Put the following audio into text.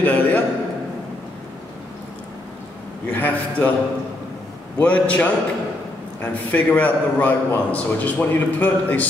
Earlier, you have to word chunk and figure out the right one. So I just want you to put a